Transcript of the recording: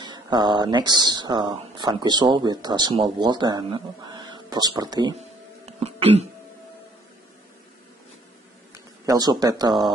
Next, Vanquish Soul with Small World and Prosperity. He also played.